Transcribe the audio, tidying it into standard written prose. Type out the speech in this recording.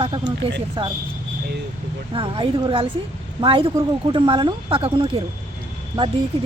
పక్కకు నూకేసారు సారు. ఐదుగురు కలిసి మా ఐదుగురు కుటుంబాలను పక్కకు నూకిరు. మా దీకి.